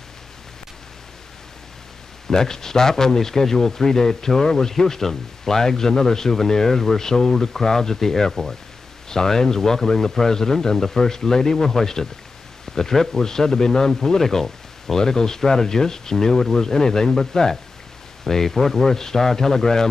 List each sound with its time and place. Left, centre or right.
2.2 s speech: centre
9.1 s speech: centre